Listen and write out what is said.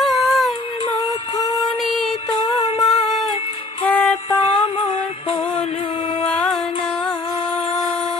মুখনি তোমার হ্যাপা মোর পলুয়ানা।